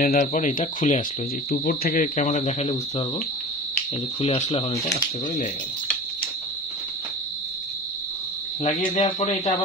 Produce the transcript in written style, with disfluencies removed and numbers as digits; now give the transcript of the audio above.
দেওয়ার পর এটা খুলে আসলো, যে একটু উপর থেকে ক্যামেরা দেখালে বুঝতে পারবো, এই যে খুলে আসলো। এখন এটা আস্তে করে লেগে গেল। লাগিয়ে দেওয়ার পরে এটা আবার।